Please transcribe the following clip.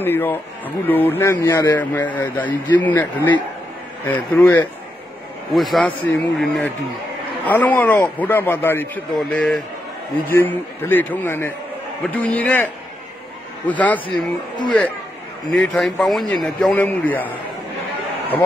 နေတော့ အခုလိုလှမ်းမြင်ရတဲ့ ဒါယဉ်ကျေးမှုနဲ့ဓလေ့ သူတို့ရဲ့ဝတ်စားဆင်မှုတွေနဲ့အတူ အားလုံးကတော့ဗုဒ္ဓဘာသာတွေဖြစ်တော်လဲ ယဉ်ကျေးမှုဓလေ့ထုံးစံနဲ့မတူညီတဲ့ဝတ်စားဆင်မှု သူ့ရဲ့နေထိုင်ပတ်ဝန်းကျင်နဲ့ပြောင်းလဲမှုတွေဟာ။